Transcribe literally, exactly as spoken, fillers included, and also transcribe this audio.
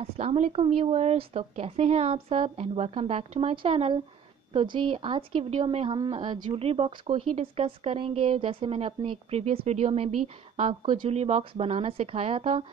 अस्सलाम वालेकुम व्यूअर्स, तो कैसे हैं आप सब and welcome back to my channel। तो जी आज की वीडियो में हम ज्वेलरी बॉक्स को ही डिस्कस करेंगे। जैसे मैंने अपने एक प्रीवियस वीडियो में भी आपको ज्वेलरी बॉक्स बनाना सिखाया था।